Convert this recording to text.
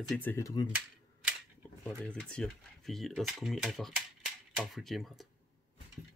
Ihr seht es ja hier drüben, oder ihr seht es hier, wie das Gummi einfach aufgegeben hat.